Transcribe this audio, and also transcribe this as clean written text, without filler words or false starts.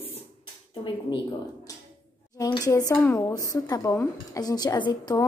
Então vem comigo, ó. Gente, esse é o almoço, tá bom? A gente azeitou.